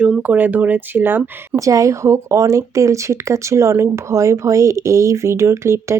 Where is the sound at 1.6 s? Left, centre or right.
Right.